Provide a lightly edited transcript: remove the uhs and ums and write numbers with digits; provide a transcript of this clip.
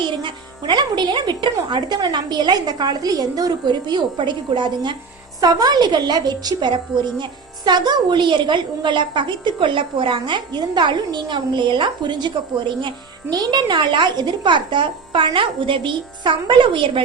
இருங்க. உன்னால முடியலன்னா விட்டுறணும். அடுத்தவங்களை நம்பியெல்லாம் இந்த காலத்துல எந்த ஒரு பொறுப்பையும் ஒப்படைக்க கூடாதுங்க. சவால்கள்ல வெற்றி பெற போறீங்க. சக ஊழியர்கள் உங்களை பகைத்து கொள்ள போறாங்க. இருந்தாலும் நீங்க அவங்களை எல்லாம் புரிஞ்சுக்க போறீங்க. நீண்ட நாளா எதிர்பார்த்த பண உதவி, சம்பள உயர்வு.